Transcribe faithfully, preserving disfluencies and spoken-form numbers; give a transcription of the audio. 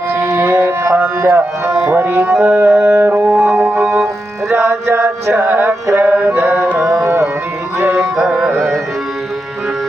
खांद्या वरी करू, राजा चक्रधर विजय करी.